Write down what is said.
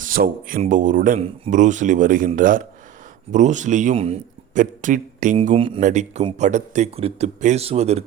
சவ் என்பவருடன் புரூஸ்லி வருகின்றார். புரூஸ்லியும் பெட்ரி டிங்கும் நடிக்கும் படத்தை குறித்து பேசுவதற்கு.